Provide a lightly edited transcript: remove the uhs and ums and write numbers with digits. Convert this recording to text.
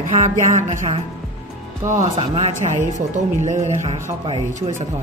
ภาพยากนะคะ ก็สามารถใช้ Photo Mirror นะคะ เข้าไปช่วยสะท้อน